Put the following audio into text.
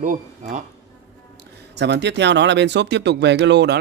Đôi. Đó. Sản phẩm tiếp theo đó là bên shop tiếp tục về cái lô đó.